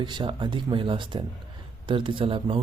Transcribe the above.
पेक्षा अधिक महिला असत्यान तर तिचा लाभ.